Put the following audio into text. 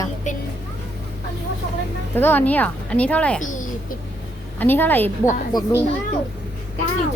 เป็น ตัวอันนี้เหรอ อันนี้เท่าไหร่อะ 40 อันนี้เท่าไหร่บวกดู 4.9